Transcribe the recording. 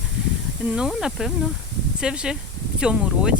Ну, напевно, це вже в цьому році.